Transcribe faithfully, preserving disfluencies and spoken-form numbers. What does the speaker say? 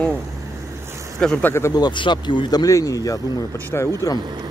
Скажем так, это было в шапке уведомлений, я думаю, почитаю утром.